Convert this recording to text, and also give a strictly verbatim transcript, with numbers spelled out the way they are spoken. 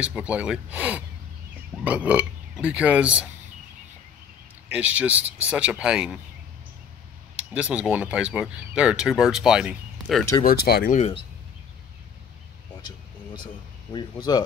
Facebook lately because it's just such a pain. This one's going to Facebook. There are two birds fighting. There are two birds fighting. Look at this. Watch it. What's up? What's up?